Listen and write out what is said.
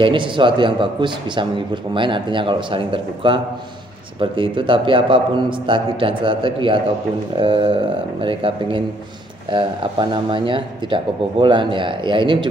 Ya, ini sesuatu yang bagus, bisa menghibur pemain, artinya kalau saling terbuka seperti itu. Tapi apapun taktik dan strategi ataupun mereka ingin apa namanya, tidak kebobolan ya ini.